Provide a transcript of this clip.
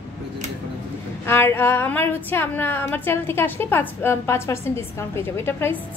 আর আমার হচ্ছে আমার চ্যানেল থেকে আসলে 5% ডিসকাউন্ট পেয়ে যাবো। এটা প্রাইস।